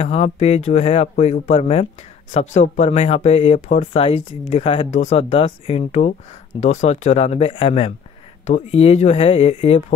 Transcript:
यहाँ पे जो है आपको ऊपर में सबसे ऊपर में यहाँ पे A4 size लिखा है 210 × 294 mm। तो ये जो है A4।